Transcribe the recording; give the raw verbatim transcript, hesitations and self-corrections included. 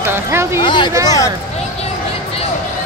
The hell do you do there? Thank you. You too.